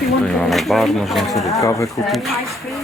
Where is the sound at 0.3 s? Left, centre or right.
Centre.